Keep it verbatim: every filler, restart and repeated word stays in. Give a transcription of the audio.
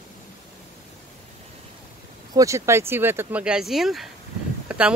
Хочет пойти в этот магазин, потому